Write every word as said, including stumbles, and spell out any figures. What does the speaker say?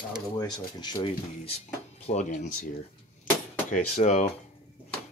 Out of the way so I can show you these plugins here. Okay, so.